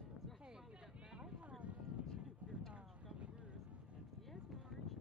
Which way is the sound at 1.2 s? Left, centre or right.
Right.